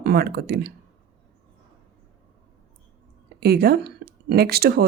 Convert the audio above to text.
ಮಾಡ್ಕೋತೀನಿ. ಈಗ ನೆಕ್ಸ್ಟ್.